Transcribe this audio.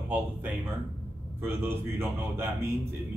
Hall of Famer. For those of you who don't know what that means, it means